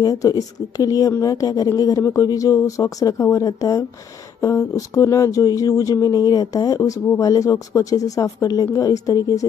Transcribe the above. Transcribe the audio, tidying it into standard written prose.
है। तो इसके लिए हम ना क्या करेंगे, घर में कोई भी जो सॉक्स रखा हुआ रहता है उसको ना जो यूज में नहीं रहता है उस वो वाले सॉक्स को अच्छे से साफ़ कर लेंगे और इस तरीके से।